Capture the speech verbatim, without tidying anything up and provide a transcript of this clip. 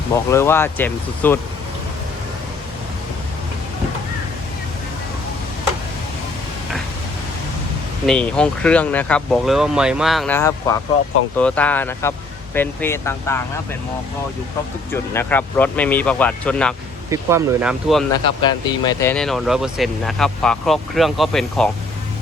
บอกเลยว่าแจ่มสุดๆ นี่ห้องเครื่องนะครับ บอกเลยว่าใหม่มากนะครับ ฝาครอบของโตโยต้านะครับ เป็นเพจต่างๆนะเป็นมอกอยู่ครบทุกจุดนะครับ รถไม่มีประวัติชนหนักพลิกคว่ำหรือน้ำท่วมนะครับ การันตีไม่แท้แน่นอน ร้อยเปอร์เซ็นต์นะครับฝาครอบเครื่องก็เป็นของ